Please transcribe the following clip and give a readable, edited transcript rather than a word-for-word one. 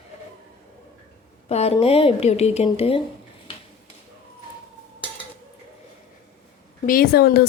பாருங்கள் எப்படி ஒட்டியிருக்கேன்ட்டு. பீஸை வந்து.